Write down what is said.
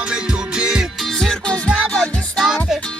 Тобі зірку з неба дістати.